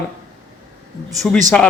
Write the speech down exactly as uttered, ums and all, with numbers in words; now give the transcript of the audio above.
সুবিশাল।